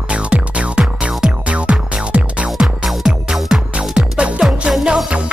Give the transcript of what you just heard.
But don't you know?